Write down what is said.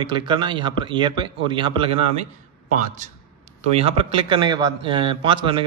Click करना है यहाँ पर ईयर पे और यहाँ पर लगना हमें 5। तो यहाँ पर क्लिक करने के बाद 5 भरने के।